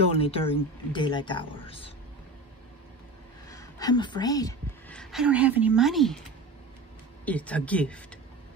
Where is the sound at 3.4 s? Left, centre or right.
Centre.